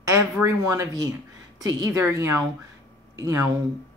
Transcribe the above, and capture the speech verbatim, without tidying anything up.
Every one of you to either, you know, you know,